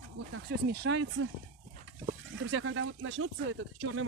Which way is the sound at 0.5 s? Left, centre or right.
Right.